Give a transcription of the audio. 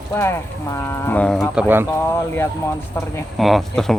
Wah, mantap, Mantap kan? Eko, lihat monsternya. Monster.